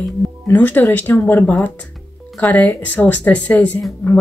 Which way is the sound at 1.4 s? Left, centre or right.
Centre.